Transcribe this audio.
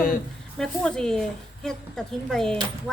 แม่ครู่สิเฮ็ดกฐินไป